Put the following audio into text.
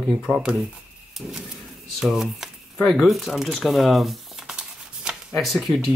Working properly. So very good. I'm just gonna execute the